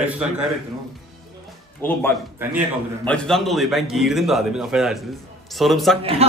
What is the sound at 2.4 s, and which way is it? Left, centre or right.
A man's voice, centre.